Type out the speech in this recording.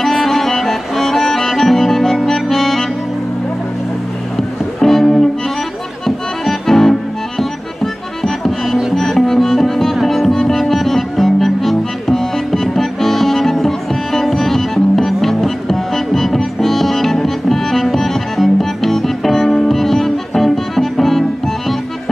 (no speech)